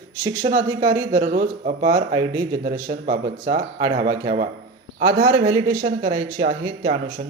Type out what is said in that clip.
शिक्षणाधिकारी दररोज अपार ID जनरेशनबाबतचा आढावा घ्यावा. आधार व्हॅलिडेशन करायचे आहे, त्या अनुषंगाने.